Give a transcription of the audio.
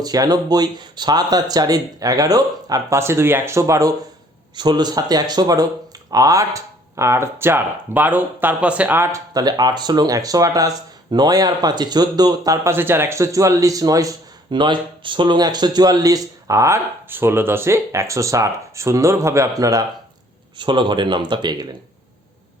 96, 7 আর 4-এ 11, আর পাশে 2 112, 16 7-এ 112, 8 আর 4 12, তার পাশে 8, তাহলে 8 16 128, 9 আর 5-এ 14, তার পাশে 4 144, 9 9 16 144, আর 16 10-এ 160। সুন্দরভাবে আপনারা 16 ঘরের নামতা পেয়ে গেলেন।